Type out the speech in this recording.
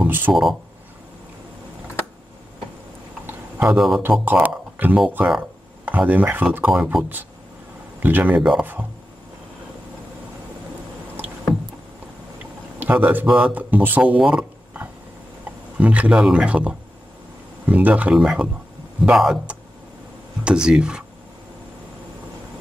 الصورة. هذا بتوقع الموقع، هذه محفظة CoinBot الجميع بيعرفها. هذا إثبات مصور من خلال المحفظة، من داخل المحفظة بعد التزييف.